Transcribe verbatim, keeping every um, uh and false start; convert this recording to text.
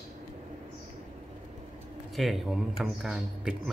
โอเค ผมทำการปิด